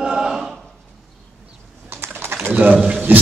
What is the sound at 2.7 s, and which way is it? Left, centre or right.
Pigeon, centre.